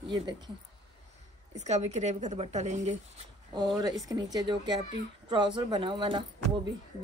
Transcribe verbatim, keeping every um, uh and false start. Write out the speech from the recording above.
ये देखें, इसका भी क्रेप का दुपट्टा लेंगे और इसके नीचे जो कैपरी ट्राउज़र बना हुआ है ना, वो भी।